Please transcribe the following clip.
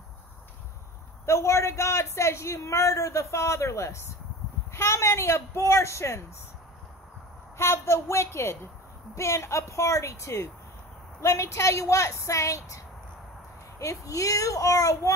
The Word of God says you murder the fatherless. How many abortions have the wicked been a party to? Let me tell you what, saint. If you are a woman,